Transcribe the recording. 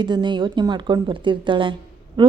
ಇದನ್ನೇ ಯೋಚನೆ ಮಾಡ್ಕೊಂಡು ಬರ್ತಿರ್ತಾಳೆ.